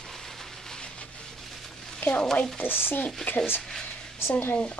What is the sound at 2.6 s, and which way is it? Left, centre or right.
Speech, left.